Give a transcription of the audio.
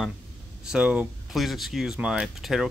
So please excuse my potato